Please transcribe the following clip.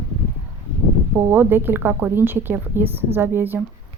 Було декілька корінчиків із зав'язю.